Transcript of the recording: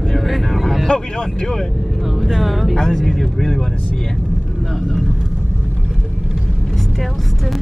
There right now. How about we don't do it? No. Unless you really want to see it. No. It's Dalston.